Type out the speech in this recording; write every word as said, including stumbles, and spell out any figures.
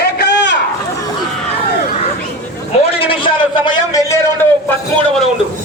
మూడు నిమిషాల సమయం. వెళ్ళే రౌండ్ పదమూడవ రౌండ్.